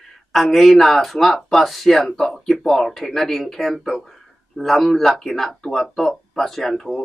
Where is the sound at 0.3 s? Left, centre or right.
Centre.